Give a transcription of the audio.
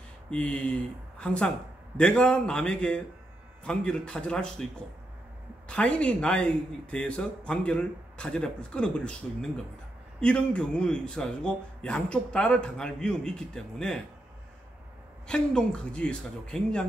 이 항상 내가 남에게 관계를 타절할 수도 있고 타인이 나에 대해서 관계를 타절해 끊어버릴 수도 있는 겁니다. 이런 경우에 있어가지고 양쪽 다를 당할 위험이 있기 때문에 행동 거지에 있어가지고 굉장히.